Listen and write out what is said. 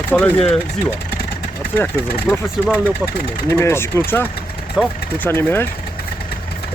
Palenie Ziła. A co, jak to zrobiłeś? Profesjonalny opatrunek. Nie miałeś klucza? Co? Klucza nie miałeś?